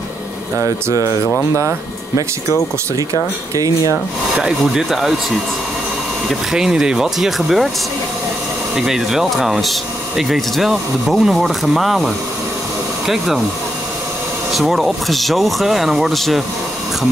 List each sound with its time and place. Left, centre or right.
0.6 s speech: right
3.5 s speech: right
4.4 s speech: centre
6.5 s speech: centre
8.7 s speech: centre
14.5 s speech: centre